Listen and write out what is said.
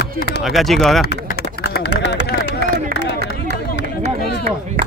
Acá, chicos, acá.